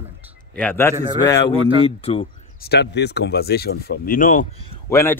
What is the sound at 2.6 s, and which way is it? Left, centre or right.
Speech, left.